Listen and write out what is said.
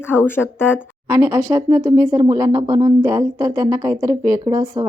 खाऊ शकतात. आणि अशातनं तुम्ही जर मुलांना बनवून द्याल तर त्यांना काहीतरी वेगळं असं.